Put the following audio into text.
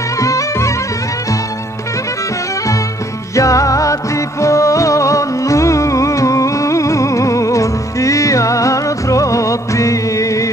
Γιατί πονούν οι άνθρωποι.